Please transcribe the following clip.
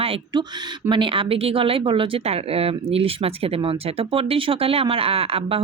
একটু মানে আবেগী গলায় বলল যে তার ইলিশ মাছ খেতে মন চায়। তো পরদিন সকালে আমার আব্বা।